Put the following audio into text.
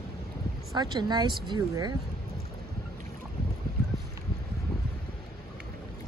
Such a nice view, eh?